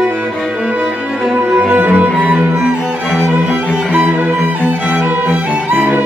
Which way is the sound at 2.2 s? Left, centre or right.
Right.